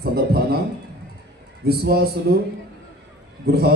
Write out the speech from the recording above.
సందర్భాన విశ్వాసులు గృహ.